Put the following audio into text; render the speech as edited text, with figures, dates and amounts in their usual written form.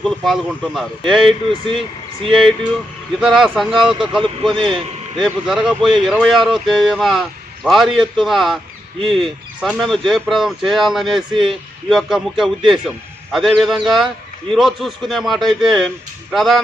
పాల్గొంటున్నారు. AITC, CIT ఇతర సంఘాలతో కలుపుకొని రేపు జరగబోయే 26వ తేదీన భారీ ఎత్తున ఈ సమ్మెను జయప్రదం చేయాలనేసి ఈ యొక్క ముఖ్య ఉద్దేశం. అదేవిధంగా ఈరోజు చూసుకునే మాట అయితే ప్రధాన.